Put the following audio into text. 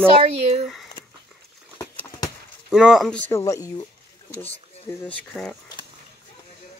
Are you? You know what? I'm just gonna let you just do this crap.